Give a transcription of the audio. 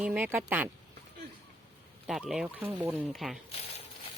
นี่แม่ก็ตัดแล้วข้างบนค่ะ